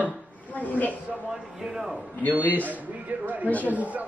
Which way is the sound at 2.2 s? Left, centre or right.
Left.